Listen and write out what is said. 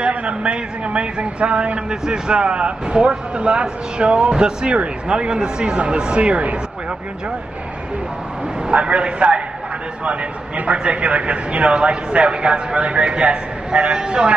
Have an amazing, amazing time. This is fourth to last show, the series, not even the season, the series. We hope you enjoy it. I'm really excited for this one in particular because, you know, like you said, we got some really great guests, and I'm so happy.